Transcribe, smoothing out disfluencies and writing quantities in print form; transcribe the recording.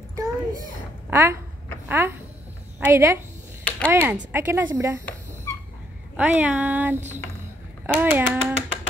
આ આઈ રે અયાંશ, આ કેટલા છે બેટા? અયાંશ, અયા.